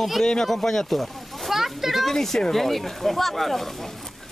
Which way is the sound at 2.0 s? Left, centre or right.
Centre.